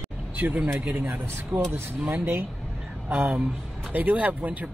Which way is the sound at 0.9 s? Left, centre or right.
Right.